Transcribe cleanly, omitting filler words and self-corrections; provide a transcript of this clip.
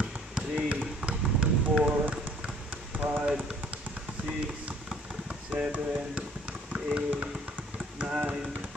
3, 4, 5, 6, 7, 8, 9.